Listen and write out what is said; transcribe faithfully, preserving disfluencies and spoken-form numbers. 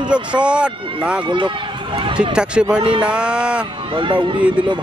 সুযোগ, শট, না গোল ঠিকঠাক সেভ হয়নি, না বলটা উড়িয়ে দিল।